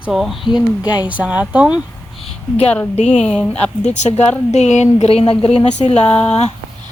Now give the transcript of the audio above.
So, yun guys, ang atong garden. Update sa garden. Green na green na sila.